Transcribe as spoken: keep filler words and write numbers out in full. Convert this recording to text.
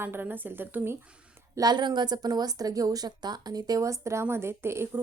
पांढरं नसेल तर तुम्ही लाल रंगाचं पण वस्त्र घेऊ शकता आणि ते वस्त्रामध्ये ते एक.